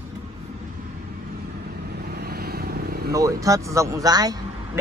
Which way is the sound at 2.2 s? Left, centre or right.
Right.